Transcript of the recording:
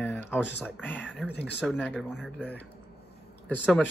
And I was just like, man, everything's so negative on here today. There's so much.